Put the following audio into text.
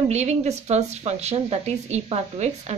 I'm leaving this first function, that is e power 2x, and